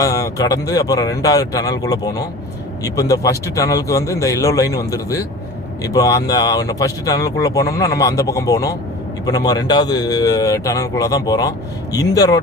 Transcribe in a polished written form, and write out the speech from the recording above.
கடந்து அப்புறம் ரெண்டாவது டனலுக்குள்ளே போகணும். இப்போ இந்த ஃபஸ்ட்டு டனலுக்கு வந்து இந்த எல்லோ லைன் வந்துடுது. இப்போ அந்த ஃபஸ்ட்டு டனலுக்குள்ளே போனோம்னா நம்ம அந்த பக்கம் போகணும். இப்போ நம்ம ரெண்டாவது டனலுக்குள்ளே தான் போகிறோம். இந்த.